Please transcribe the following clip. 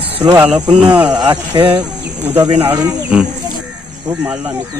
Slow आलो, पूण आख्खे उदक बीन हाडून खूब मारला आमी.